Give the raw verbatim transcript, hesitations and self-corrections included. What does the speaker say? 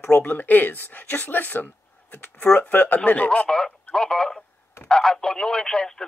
Problem is. Just listen for, for, for a minute. So, So Robert, Robert, I've got no interest.